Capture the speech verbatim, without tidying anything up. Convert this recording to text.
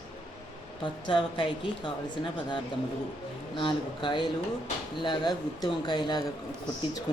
పచ్చావకాయకి కావలసిన పదార్థములు: నాలుగు కాయలు ఇలాగా గుత్తి వంకాయలాగా కొట్టించుకుని.